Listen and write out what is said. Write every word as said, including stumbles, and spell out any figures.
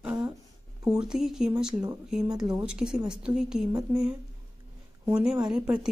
पूर्ति की कीमत लो, कीमत लोच किसी वस्तु की कीमत में है होने वाले प्रति।